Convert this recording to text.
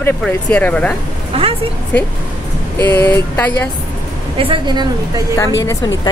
Abre por el cierre, ¿verdad? Ajá, sí. ¿Sí? Tallas. Esas vienen unitalla. También es unitalla.